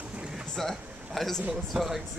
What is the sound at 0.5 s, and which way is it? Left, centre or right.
A man's voice, centre.